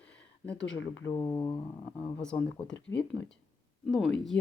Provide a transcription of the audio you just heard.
Не дуже люблю вазони, котрі квітнуть. Ну, є.